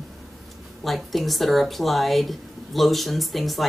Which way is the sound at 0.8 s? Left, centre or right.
Centre.